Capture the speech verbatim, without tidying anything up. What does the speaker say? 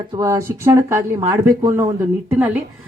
ಅಥವಾ ಶಿಕ್ಷಣಕ್ಕಾಗಲಿ ಮಾಡಬೇಕು ಅನ್ನೋ ಒಂದು ನಿಟ್ಟಿನಲ್ಲಿ.